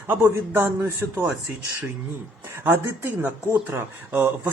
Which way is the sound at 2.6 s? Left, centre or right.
Right.